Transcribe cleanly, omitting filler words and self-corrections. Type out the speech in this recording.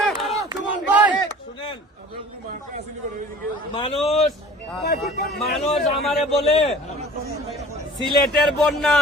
শুনেন, মানুষ আমারে বলে সিলেটের বন্যা।